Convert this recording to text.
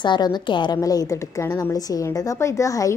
ഒന്ന് കാരമൽ ചെയ്തെടുക്കുകയാണ് നമ്മൾ ചെയ്യേണ്ടത്. അപ്പോൾ ഇത് ഹൈ